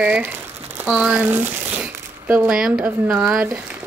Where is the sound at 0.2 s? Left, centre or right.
Right.